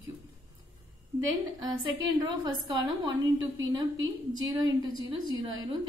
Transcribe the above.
Q. Then second row first column 1 into P னா P, 0 into 0 0 ஆயிரும்.